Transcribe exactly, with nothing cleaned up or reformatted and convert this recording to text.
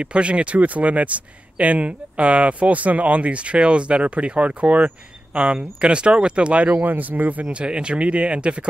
Pushing it to its limits in uh, Folsom on these trails that are pretty hardcore. Um, gonna start with the lighter ones, move into intermediate and difficult.